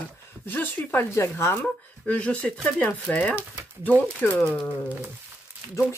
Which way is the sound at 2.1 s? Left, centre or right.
Centre.